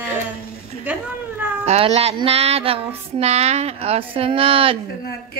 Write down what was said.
Ganun lang. Wala na, tapos na. O, sunod. Sunod.